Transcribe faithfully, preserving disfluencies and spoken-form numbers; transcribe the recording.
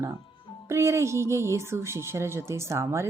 ಪ್ರಿಯರೇ, ಹೀಗೆ ಯೇಸು ಶಿಷ್ಯರ ಜೊತೆ ಸಾಮಾರ್ಯ.